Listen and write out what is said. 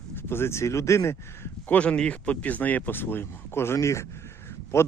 З позиції людини, кожен їх пізнає по-своєму, кожен їх.